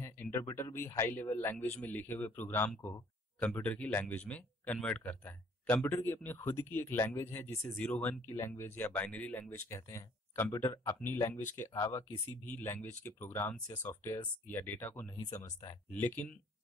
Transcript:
Interpreter भी high level language में लिखे हुए प्रोग्राम को कंप्यूटर की लैंग्वेज में कन्वर्ट करता है। कंप्यूटर की अपनी खुद की एक लैंग्वेज है जिसे 0-1 की लैंग्वेज या बाइनरी लैंग्वेज कहते हैं। कंप्यूटर अपनी लैंग्वेज के अलावा किसी भी लैंग्वेज के प्रोग्राम्स या सॉफ्टवेयर्स या डेटा को नहीं समझता है, लेकिन